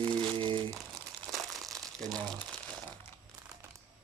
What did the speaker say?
Kanyang.